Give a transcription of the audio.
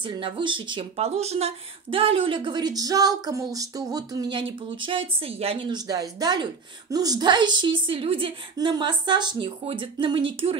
Выше, чем положено. Да, Лёля говорит, жалко, мол, что вот у меня не получается, я не нуждаюсь. Да, Лёль, нуждающиеся люди на массаж не ходят, на маникюр.